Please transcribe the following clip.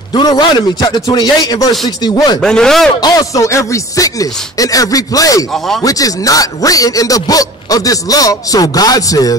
Deuteronomy chapter 28 and verse 61. Bring it up. Also every sickness and every plague, which is not written in the book of this law. So God says,